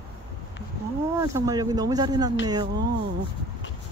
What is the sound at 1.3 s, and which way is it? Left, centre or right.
Speech, centre.